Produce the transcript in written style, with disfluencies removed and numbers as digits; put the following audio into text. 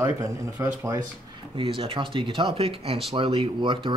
Open in the first place, we use our trusty guitar pick and slowly work the